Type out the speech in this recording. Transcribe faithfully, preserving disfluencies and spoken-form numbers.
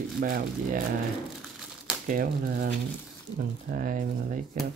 Bao dài kéo lên, mình thay, mình lấy cái.